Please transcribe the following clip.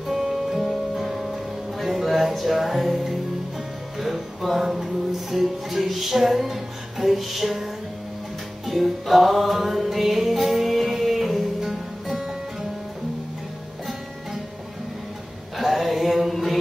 ไม่แปลกใจ กับความรู้สึกที่ฉันเผชิญ อยู่ตอนนี้ แต่ยังมี